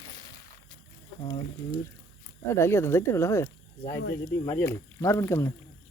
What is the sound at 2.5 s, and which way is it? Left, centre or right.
Speech, centre.